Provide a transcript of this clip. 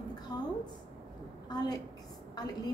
The Cold, Alec.